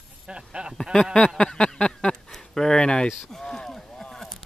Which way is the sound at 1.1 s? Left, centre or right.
Centre.